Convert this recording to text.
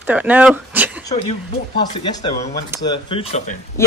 Don't know. Sure, you walked past it yesterday when we went to food shopping.